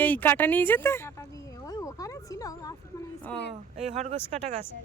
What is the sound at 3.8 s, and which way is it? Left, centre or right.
Speech, right.